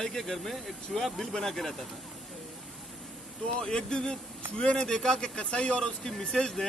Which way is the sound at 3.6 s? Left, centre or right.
Left.